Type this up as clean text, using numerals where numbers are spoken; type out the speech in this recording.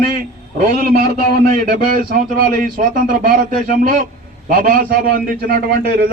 రోజులు మారుతా ఉన్నాయి. 75 సంవత్సరాలు ఈ స్వాతంత్ర భారతదేశంలో బాబాసాహెబ్ అందించినటువంటి.